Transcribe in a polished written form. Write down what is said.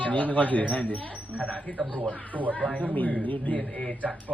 นี่เป็นคนถือให้ดิ ขณะที่ตำรวจตรวจลายนิ้วมือ DNA จาก